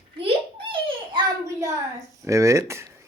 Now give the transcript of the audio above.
Büyük bir ambulans. Evet.